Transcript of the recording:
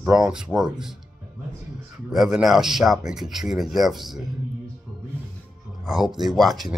BronxWorks, Reverend Al Shop and Katrina Jefferson. I hope they watching.